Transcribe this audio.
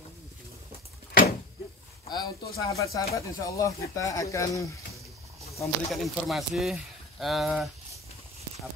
Untuk sahabat-sahabat, insya Allah kita akan memberikan informasi.